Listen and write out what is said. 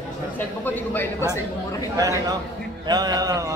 Cellphone ko, di ko mailabas eh. Mumurahin. Ayan, no? Ayan.